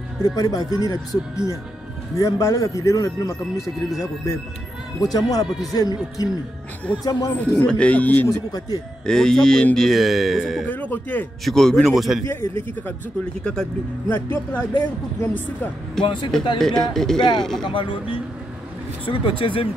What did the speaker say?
Préparer baavenir na biso bien. Mais ya mbala ya kilelo na bino, makambo nyonso ya kilelo ezala kobeba. Okotia mwana bato zemi, okimi. Okotia mwana moto zemi, ozokoka te. Eyindi. Ozokoka eloko te. Sikoyo bino bosali. Eleki kaka biso, toleki kaka na top na d'ailleurs kutu na mosika. Bon, soki totali bien, père, makambo alobi, soki totie zemi.